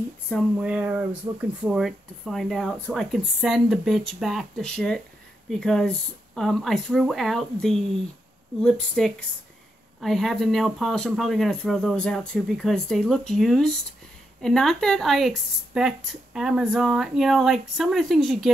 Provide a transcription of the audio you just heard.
Somewhere I was looking for it to find out so I can send the bitch back the shit, because I threw out the lipsticks. I have the nail polish. I'm probably going to throw those out too because they looked used. And not that I expect Amazon, you know, like some of the things you get.